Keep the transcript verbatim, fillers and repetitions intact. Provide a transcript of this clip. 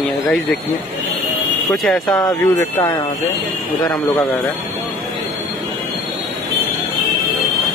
Guys देखिए कुछ ऐसा व्यू दिखता है यहाँ से, उधर हम लोग का घर है।